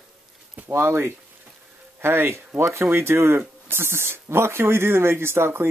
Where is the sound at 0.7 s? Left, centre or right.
Right.